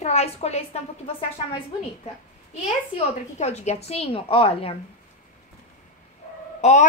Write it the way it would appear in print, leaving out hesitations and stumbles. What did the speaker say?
Lá e escolher a estampa que você achar mais bonita. E esse outro aqui, que é o de gatinho, olha.